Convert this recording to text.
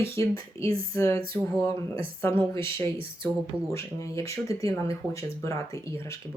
Вихід із цього становища, із цього положення. Якщо дитина не хоче збирати іграшки,